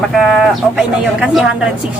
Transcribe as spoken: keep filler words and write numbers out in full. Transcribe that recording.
Baka okay na yun kasi one hundred six.